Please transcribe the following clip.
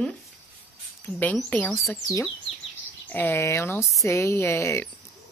Bem tensa aqui. Eu não sei.